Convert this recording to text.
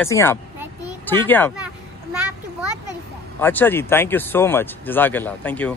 कैसी हैं आप? ठीक है आप? मैं आपकी बहुत बड़ी फैन। अच्छा जी, thank you so much, जज़ाकल्लाह, thank you.